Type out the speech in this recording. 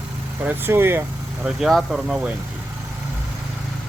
Працює, радіатор новенький.